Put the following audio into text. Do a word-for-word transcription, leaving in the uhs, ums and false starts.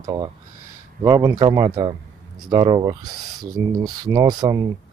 Два банкомата здоровых с, с носом.